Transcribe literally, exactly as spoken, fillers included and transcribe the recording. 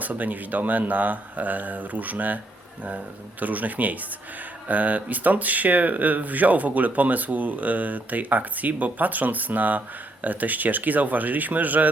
Osoby niewidome na e, różne, e, do różnych miejsc. E, I stąd się e, wziął w ogóle pomysł e, tej akcji, bo patrząc na e, te ścieżki, zauważyliśmy, że